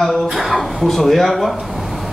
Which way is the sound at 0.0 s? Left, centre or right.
Centre.